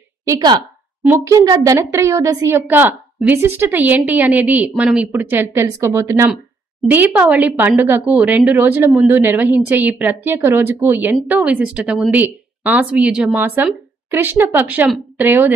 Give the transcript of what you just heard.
ఇక ముఖ్యంగా ధనత్రయోదశి యొక్క విశిష్టత ఏంటి అనేది మనం ఇప్పుడు తెలుసుకోబోతున్నాం. దీపావళి పండుగకు 2 రోజుల ముందు నిర్వహించే ఈ ప్రత్యేక రోజుకు ఎంతో విశిష్టత ఉంది. ఆశ్వయుజ మాసం కృష్ణపక్షం త్రయోదశి.